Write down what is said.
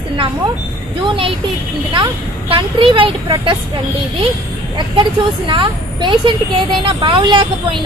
చేస్తున్నాము. June 18th country wide protest అండి ఇది. ఎక్కడ చూసినా పేషెంట్కి ఏదైనా బాగులేకపోయినా.